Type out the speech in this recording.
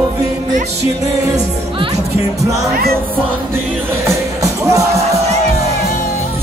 Wie mit Chinesen. Ich hab keinen Plan, wovon die reden.